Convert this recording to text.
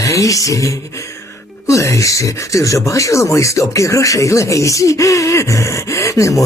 Лейсі, Лейсі, ти вже бачила мої стопки грошей, Лейсі? Не